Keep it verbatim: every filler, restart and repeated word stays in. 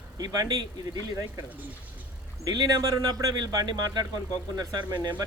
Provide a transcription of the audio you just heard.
ఈ బండి ఇది ఢిల్లీదా? ఇక్కడ ఢిల్లీ నెంబర్ ఉన్నప్పుడే వీళ్ళు బండి మాట్లాడుకొని కొనుక్కున్నారు సార్. మేము నెంబర్.